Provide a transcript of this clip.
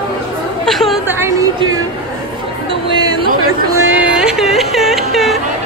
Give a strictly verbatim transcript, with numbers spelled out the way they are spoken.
I need you. The win, the first win.